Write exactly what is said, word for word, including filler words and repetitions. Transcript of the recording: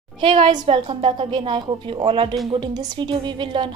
Hey guys, welcome back again. I hope you all are doing good. In this video we will learn